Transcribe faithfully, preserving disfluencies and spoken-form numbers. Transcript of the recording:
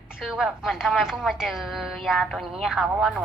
คือแบบเหมือนทำไมเพิ่งมาเจอยาตัวนี้อะค่ะเพราะว่าหนู